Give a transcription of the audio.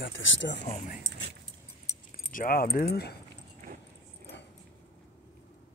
Got this stuff on me. Good job, dude.